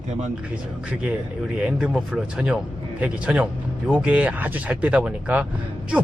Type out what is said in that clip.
대만족. 그죠. 그게 우리 엔드머플러 전용, 배기 전용. 요게 아주 잘 빼다 보니까 쭉.